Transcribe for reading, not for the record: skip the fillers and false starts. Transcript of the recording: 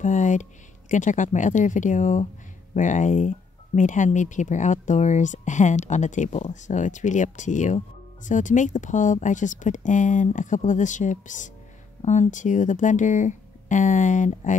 But you can check out my other video where I made handmade paper outdoors and on a table. So it's really up to you. So to make the pulp, I just put in a couple of the strips onto the blender and I